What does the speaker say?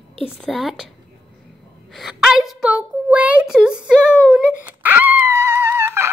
Is that? I spoke way too soon! Ah!